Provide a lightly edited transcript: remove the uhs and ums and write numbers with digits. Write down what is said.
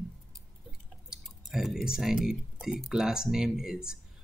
I'll assign it the class name is.